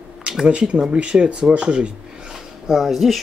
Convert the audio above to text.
Значительно облегчается ваша жизнь. А здесь